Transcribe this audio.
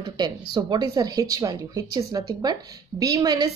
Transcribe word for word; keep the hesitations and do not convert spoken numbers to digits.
To ten. So what is our h value? H is nothing but b minus.